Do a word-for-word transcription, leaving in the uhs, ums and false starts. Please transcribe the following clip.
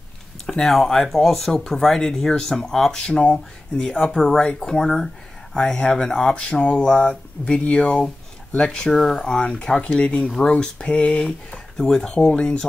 Now, I've also provided here some optional in the upper right corner. I have an optional uh, video lecture on calculating gross pay, the withholdings.